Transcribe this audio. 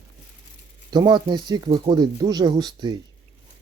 Томатний сік виходить дуже густий.